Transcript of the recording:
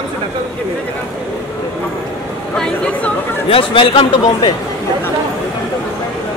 Thank you so much. Yes, welcome to Bombay.